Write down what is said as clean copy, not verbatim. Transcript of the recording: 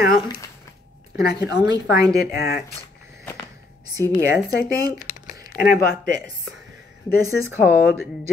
Out, and I could only find it at CVS, I think. And I bought this. This is called